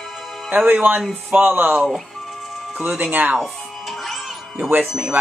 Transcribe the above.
Everyone follow, including Alph. You're with me, right?